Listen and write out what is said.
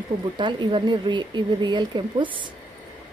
బుట్టాలు ఇవన్నీ ఇవి రియల్ కెంపుస్.